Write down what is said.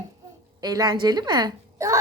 Eğlenceli mi?